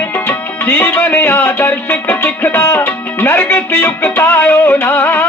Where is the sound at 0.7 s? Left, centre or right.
Left.